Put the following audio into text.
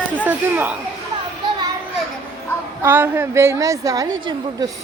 Susadım. Abla vermedi. Ah, vermez de anneciğim burada.